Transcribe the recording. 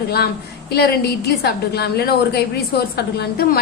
இல்லை 2 இட்லி சாப்பிட்டுக்கலாம், இல்லைன்னா ஒரு கைப்பிடி சோறு சாப்பிட்டுக்கலான்ட்டு.